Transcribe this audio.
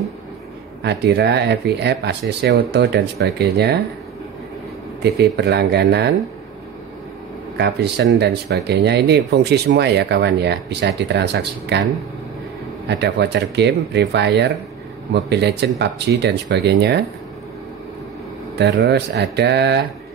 Adira, FIF, ACC, Auto dan sebagainya. TV berlangganan, Kapisen dan sebagainya. Ini fungsi semua ya kawan ya, bisa ditransaksikan. Ada voucher game, Free Fire, Mobile Legends, PUBG dan sebagainya. Terus ada